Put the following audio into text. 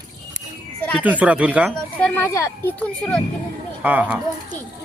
तिथून सुरुवात होईल का? सर, माझ्या इथून सुरुवात केली मी. हा. दोन, तीन.